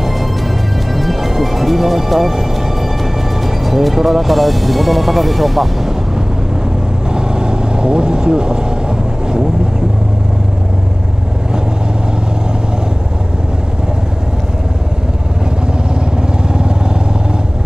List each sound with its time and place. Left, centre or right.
0.9 s music: centre
3.4 s speech: centre
7.1 s vehicle: right